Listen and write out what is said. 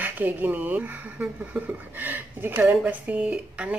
Kayak gini. Jadi kalian pasti aneh.